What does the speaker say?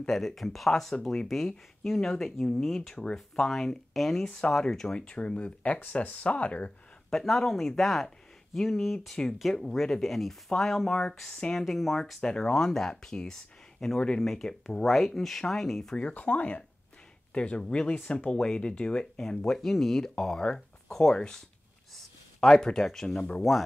That it can possibly be, you know that you need to refine any solder joint to remove excess solder, but not only that, you need to get rid of any file marks, sanding marks that are on that piece in order to make it bright and shiny for your client. There's a really simple way to do it, and what you need are, of course, eye protection, number one.